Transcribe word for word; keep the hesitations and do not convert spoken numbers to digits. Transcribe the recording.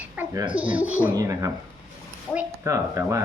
เนี่ยคู่นี้นะครับ ก็กะว่า